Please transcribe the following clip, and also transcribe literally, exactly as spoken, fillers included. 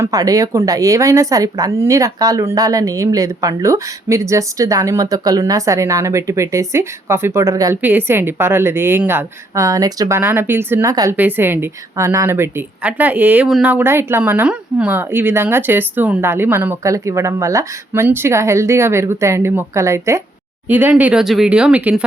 పడేయకుండా ఏవైనా సరే, ఇప్పుడు అన్ని రకాలు ఉండాలని ఏం లేదు పండ్లు. మీరు జస్ట్ దానిమ్మ తొక్కలు ఉన్నా సరే నానబెట్టి పెట్టేసి కాఫీ పౌడర్ కలిపి వేసేయండి, పర్వాలేదు, ఏం కాదు. Next banana peels ఉన్నా కలిపేసేయండి నానబెట్టి. అట్లా ఏ ఉన్నా కూడా ఇట్లా మనం ఈ విధంగా చేస్తూ ఉండాలి. మన మొక్కలకి ఇవ్వడం వల్ల మంచిగా హెల్తీగా పెరుగుతాయండి మొక్కలైతే. ఇదండి ఈరోజు వీడియో. మీకు ఇన్ఫర్.